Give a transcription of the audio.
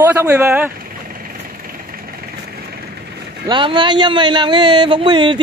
Xong rồi về. Làm anh em mày làm cái phong bì.